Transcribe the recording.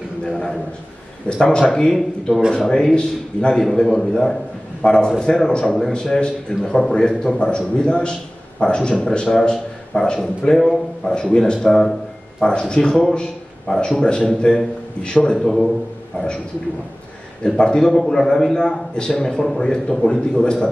De ganarlas. Estamos aquí, y todos lo sabéis, y nadie lo debe olvidar, para ofrecer a los abulenses el mejor proyecto para sus vidas, para sus empresas, para su empleo, para su bienestar, para sus hijos, para su presente y, sobre todo, para su futuro. El Partido Popular de Ávila es el mejor proyecto político de esta